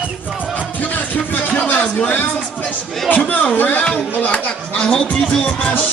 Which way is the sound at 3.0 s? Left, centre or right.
Left.